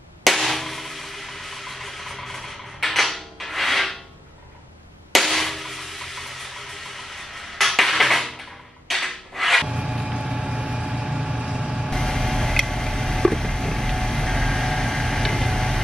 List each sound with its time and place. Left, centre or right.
0.2 s a sound: centre
5.1 s a sound: centre
7.5 s music: centre
8.8 s rub: centre
9.7 s vehicle: centre
11.9 s vehicle: centre